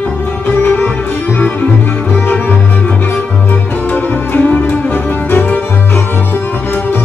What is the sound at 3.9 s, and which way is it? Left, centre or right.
Music, left.